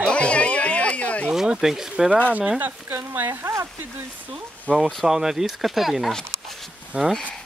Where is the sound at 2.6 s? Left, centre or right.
Right.